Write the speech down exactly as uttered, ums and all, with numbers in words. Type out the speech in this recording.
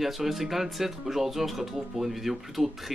Miniature ainsi que dans le titre, aujourd'hui on se retrouve pour une vidéo plutôt triste.